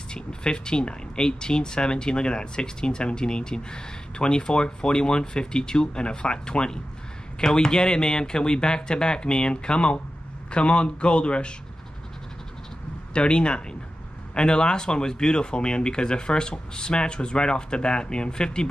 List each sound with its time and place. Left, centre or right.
0.1 s speech: left
13.1 s speech: left